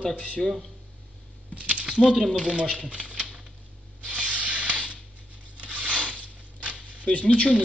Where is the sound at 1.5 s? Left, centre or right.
Right.